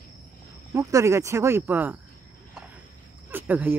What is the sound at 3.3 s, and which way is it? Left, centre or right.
Speech, centre.